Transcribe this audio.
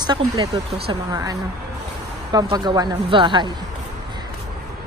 Basta kompleto to sa mga ano, pampagawa ng bahay.